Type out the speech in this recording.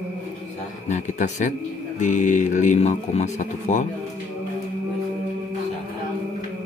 Nah, kita set di 5,1 volt.